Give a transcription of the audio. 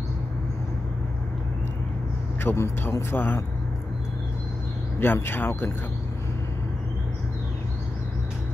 ชมท้องฟ้า ยามเช้ากันครับ